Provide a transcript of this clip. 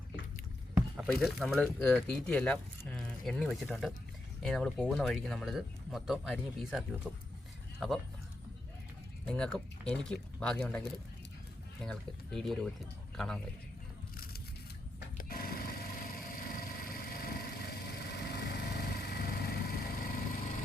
അപ്പോൾ ഇത് നമ്മൾ തീറ്റയെല്ലാം എണ്ണി വെച്ചിട്ടുണ്ട്. ഇനി നമ്മൾ പോകുന്ന വഴിക്ക് നമ്മളിത് മൊത്തം അരിഞ്ഞ് പീസാക്കി വെക്കും. അപ്പോൾ നിങ്ങൾക്കും എനിക്കും ഭാഗ്യമുണ്ടെങ്കിൽ നിങ്ങൾക്ക് വീഡിയോ രൂപത്തിൽ കാണാൻ കഴിയും.